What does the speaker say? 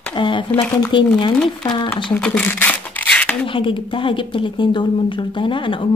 في مكان تاني يعني، فعشان كده جبت. تاني حاجة جبتها، جبت الاتنين دول من جوردانا. أنا.